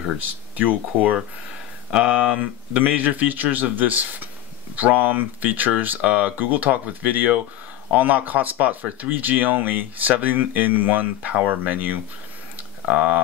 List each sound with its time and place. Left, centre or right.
0.6 s speech: right
1.9 s speech: right
2.8 s speech: right
9.2 s speech: right